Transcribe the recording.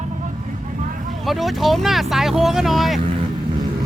มาดูโฉมหน้าสายโฮกันหน่อย